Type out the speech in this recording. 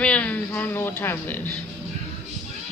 Man, I don't know what time it is.